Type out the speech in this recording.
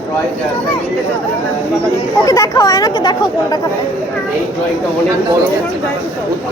ওকে দেখাও, আয়নাকে দেখাও কোনটা খাবে। এই ড্রয়িংটা অনেক বড়।